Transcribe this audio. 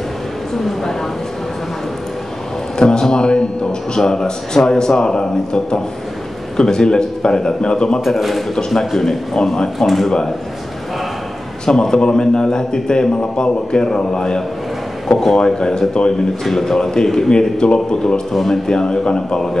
Sunnuntaina onnistuu sama juttu. Tämä sama rentous, kun saadaan, niin kyllä me silleen sitten pärjätään. Että meillä tuo materiaali, niin kuin tuossa näkyy, niin on hyvä. Että samalla tavalla mennään, lähdettiin teemalla pallo kerrallaan ja koko aika, ja se toimi nyt sillä tavalla, että ei mietitty lopputulosta, vaan mentiin aina jokainen pallo.